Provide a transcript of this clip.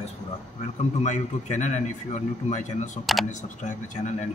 Welcome to my YouTube channel, and if you are new to my channel, so kindly subscribe the channel and